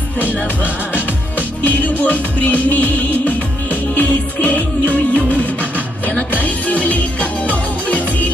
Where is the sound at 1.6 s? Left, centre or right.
Left.